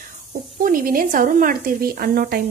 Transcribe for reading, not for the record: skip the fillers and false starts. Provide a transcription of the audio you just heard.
ಉಪ್ಪು ನೀವಿನ್ನೇನು ಸರ್ವ್ ಮಾಡ್ತೀವಿ ಅನ್ನೋ ಟೈಮ್.